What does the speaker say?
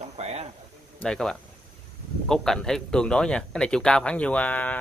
Khỏe. Đây các bạn. Cốt cành thấy tương đối nha. Cái này chiều cao khoảng nhiêu?